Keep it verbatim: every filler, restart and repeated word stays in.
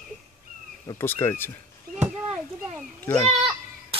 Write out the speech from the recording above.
Отпускайте. Кидай, давай, кидаем. Кидай.